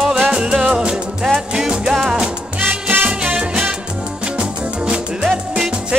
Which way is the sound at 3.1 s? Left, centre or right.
Centre.